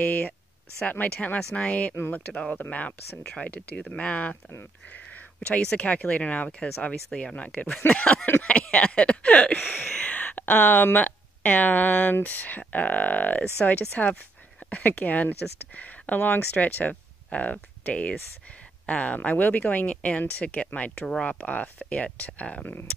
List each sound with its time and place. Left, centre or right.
0.8 s speech: left
4.9 s a sound: left
5.8 s speech: left